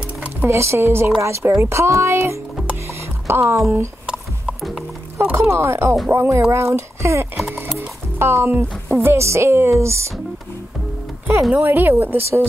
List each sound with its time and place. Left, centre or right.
0.5 s speech: right
4.0 s a sound: centre
5.3 s speech: right
11.5 s speech: right